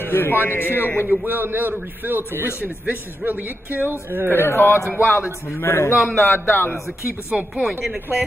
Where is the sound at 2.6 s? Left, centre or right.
Right.